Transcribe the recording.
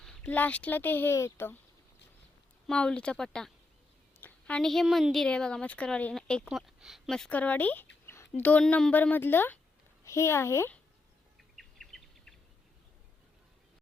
लास्टला ते हे येतं माऊलीचा पटा. आणि हे मंदिर आहे बघा, मस्करवाडी एक, मस्करवाडी 2 नंबरमधलं हे आहे.